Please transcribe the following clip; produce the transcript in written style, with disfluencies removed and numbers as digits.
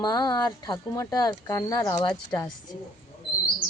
মা আর ঠাকুমাটার কান্নার আওয়াজটা আসছে।